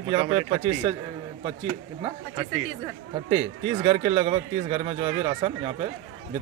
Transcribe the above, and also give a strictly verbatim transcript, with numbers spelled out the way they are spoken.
यहाँ पे पच्चीस से पच्चीस कितना थर्टी थर्टी तीस घर के लगभग तीस घर में जो है अभी राशन यहाँ पे।